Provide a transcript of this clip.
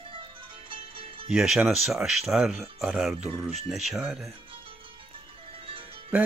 Yaşanası aşklar arar dururuz ne çare.